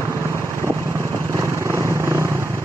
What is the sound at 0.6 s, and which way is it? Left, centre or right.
Vehicle, right.